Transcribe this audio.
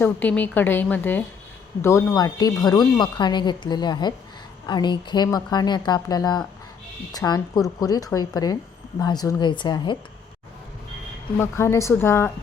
शेवटी मी कढईमध्ये 2 वाटी भरून मखाणे घेतलेले आहेत आणि हे मखाणे आता आपल्याला छान कुरकुरीत होईपर्यंत भाजून घ्यायचे आहेत. मखाणेसुद्धा.